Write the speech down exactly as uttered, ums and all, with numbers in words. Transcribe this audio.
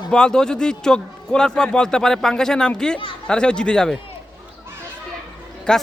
বল তো যদি চোখ খোলার পর বলতে পারে পাঙ্গাসের নাম কি, তাহলে সে জিতে যাবে।